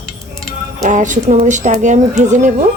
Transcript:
আর শুকনো মরিচটা আগে আমি ভেজে নেব।